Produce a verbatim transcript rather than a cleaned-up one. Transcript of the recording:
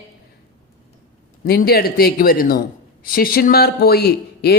നിന്റെ അടുത്തേക്ക് വരുന്നു. ശിഷ്യന്മാർ പോയി.